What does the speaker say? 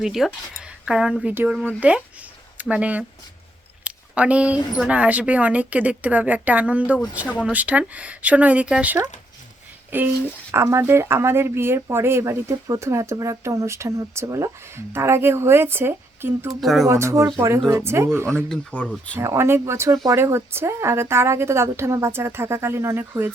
Video, কারণ ভিডিওর মধ্যে মানে অনেকজনা আসবে, অনেককে দেখতে পাবে, একটা আনন্দ উৎসব অনুষ্ঠান। শোনো, এদিকে আসো। এই আমাদের আমাদের বিয়ের পরে এ বাড়িতে প্রথম এত বড় একটা অনুষ্ঠান হচ্ছে বলো। তার আগে হয়েছে, কিন্তু বহু বছর পরে হয়েছে, অনেকদিন পর হচ্ছে। হ্যাঁ, অনেক বছর পরে হচ্ছে। আর তার আগে তো দাদু ঠাম্মা বাচ্চারা থাকাকালীন অনেক হয়েছে।